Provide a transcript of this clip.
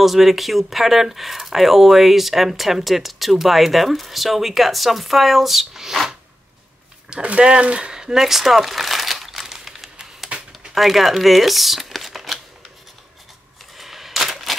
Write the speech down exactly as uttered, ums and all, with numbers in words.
With a cute pattern, I always am tempted to buy them. So we got some files. Then next up, I got this.